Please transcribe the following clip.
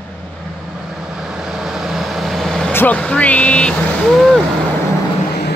Truck 3. Woo!